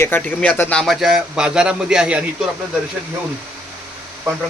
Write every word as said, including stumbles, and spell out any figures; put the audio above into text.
एका ठिकाणी मी आता नामाच्या बाजारामध्ये आहे आणि इथून आपलं दर्शन घेऊन पांडुरंग.